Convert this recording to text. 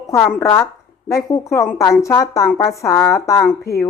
ความรัก ได้คู่ครองต่างชาติต่างภาษาต่างผิว